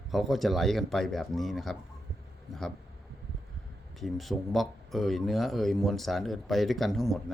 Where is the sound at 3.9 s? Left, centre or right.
Centre.